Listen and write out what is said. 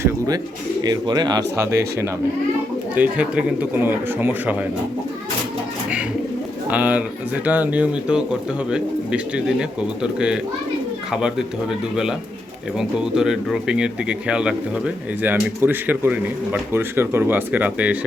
উড়ে এরপরে আর ছাদে এসে নামে। তো এই ক্ষেত্রে কিন্তু কোনো সমস্যা হয় না। আর যেটা নিয়মিত করতে হবে, বৃষ্টির দিনে কবুতরকে খাবার দিতে হবে দুবেলা এবং কবুতরের ড্রপিংয়ের দিকে খেয়াল রাখতে হবে। এই যে আমি পরিষ্কার করিনি, বাট পরিষ্কার করব আজকে রাতে এসে।